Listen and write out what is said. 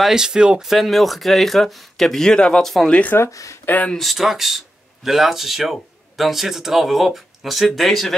Onwijs veel fanmail gekregen. Ik heb hier daar wat van liggen. En straks de laatste show. Dan zit het er alweer op. Dan zit deze